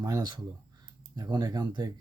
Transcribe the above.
Minus হলো। এখন এখান থেকে।